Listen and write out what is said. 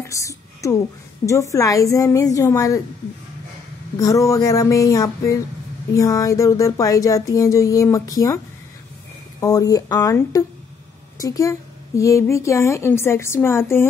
To जो flies है, means जो हमारे घरों वगैरह में यहाँ पे यहाँ इधर उधर पाई जाती हैं जो ये मक्खियाँ और ये आंट, ठीक है, ये भी क्या है, इंसेक्ट्स में आते हैं।